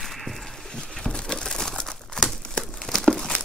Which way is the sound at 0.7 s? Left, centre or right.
Centre.